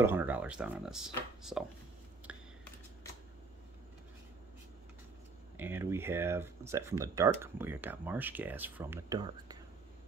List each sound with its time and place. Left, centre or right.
0.0 s speech: centre
2.3 s a sound: centre
5.6 s speech: centre